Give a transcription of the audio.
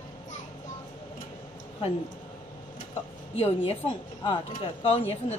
很有裂缝啊，这个高裂缝的。